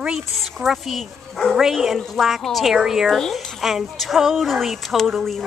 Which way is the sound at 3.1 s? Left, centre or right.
Centre.